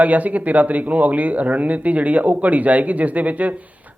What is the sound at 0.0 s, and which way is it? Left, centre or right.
Speech, right.